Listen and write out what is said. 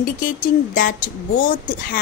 Indicating that both have.